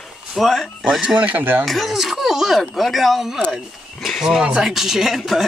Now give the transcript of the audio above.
What? Why'd you want to come down here? Because it's cool, look. Look at all the mud. It smells like shit, but...